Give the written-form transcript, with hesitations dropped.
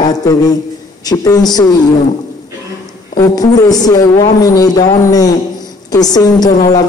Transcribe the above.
Ci penso io. Oppure si è uomini e donne che sentono la